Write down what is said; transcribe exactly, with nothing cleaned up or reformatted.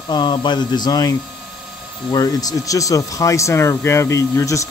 uh, by the design where it's, it's just a high center of gravity. You're just